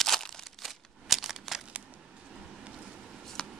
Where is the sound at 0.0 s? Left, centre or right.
Centre.